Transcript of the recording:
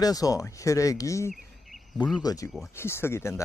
그래서 혈액이 묽어지고 희석이 된다.